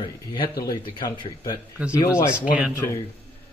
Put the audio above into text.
He had to leave the country, but he 'Cause it was a always wanted scandal. to.